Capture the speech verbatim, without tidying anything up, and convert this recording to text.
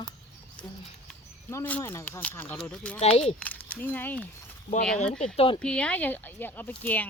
น้องน้อยๆน่ะข้างๆกับรถเด้อพี่ ใจ นี่ไง บ่อะไรนั้นเป็นต้น พี่ยะอยากอยากเอาไปแกง